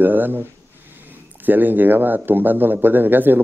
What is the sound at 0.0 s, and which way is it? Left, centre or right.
Speech, right.